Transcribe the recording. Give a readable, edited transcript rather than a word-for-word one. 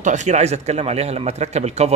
نقطة أخيرة عايز اتكلم عليها لما تركب ال cover.